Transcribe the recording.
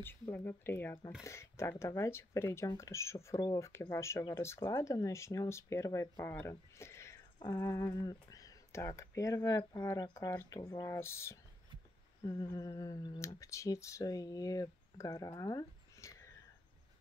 Очень благоприятно. Так, давайте перейдем к расшифровке вашего расклада. Начнем с первой пары. Так, первая пара карт у вас птица и гора.